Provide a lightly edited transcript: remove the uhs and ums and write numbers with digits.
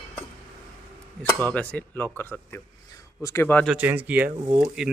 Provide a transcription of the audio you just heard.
इसको आप ऐसे लॉक कर सकते हो। उसके बाद जो चेंज किया है वो इन।